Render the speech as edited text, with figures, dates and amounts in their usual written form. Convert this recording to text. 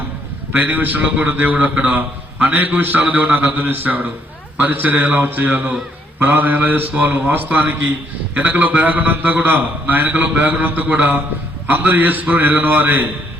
Training విషయంలో కూడా దేవుడు అక్కడ అనేక విషయాలు దేవుడు నాకు అర్థం చేశాడు. పరిచర్య ఎలా చేయాలో, ప్రార్థన ఎలా చేసుకోవాలో. వాస్తవానికి వెనకలో బ్యాక్గ్రౌండ్ అంతా కూడా, నా వెనకలో బ్యాక్గ్రౌండ్ అంతా కూడా అందరూ యేసు ప్రభువుని ఎరగని వారే.